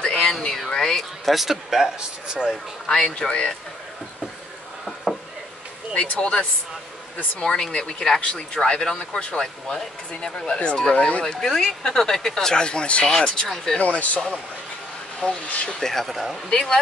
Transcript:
And new, right? That's the best. It's like... I enjoy it. They told us this morning that we could actually drive it on the course. We're like, what? Because they never let us do it. They were like, really? Like, so when I saw it, to drive it. You know, when I saw it, I'm like, holy shit, they have it out. They let